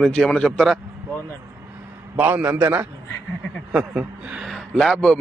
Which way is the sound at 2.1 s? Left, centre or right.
Right.